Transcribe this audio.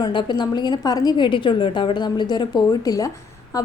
അപ്പം നമ്മളിങ്ങനെ പറഞ്ഞ് കേട്ടിട്ടുള്ളൂ കേട്ടോ, അവിടെ നമ്മളിതുവരെ പോയിട്ടില്ല.